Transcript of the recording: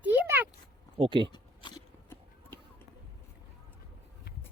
Okay.